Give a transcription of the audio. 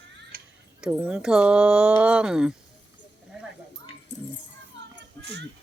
ถุงทอง